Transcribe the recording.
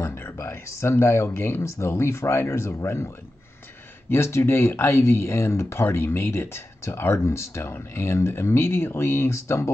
Calendar by Sundial Games, the Leaf Riders of Wrenwood. Yesterday, Ivy and party made it to Ardenstone and immediately stumbled